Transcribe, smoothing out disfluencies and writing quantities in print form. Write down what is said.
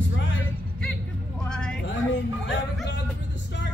Right. Good boy. I mean, you haven't gone through the start.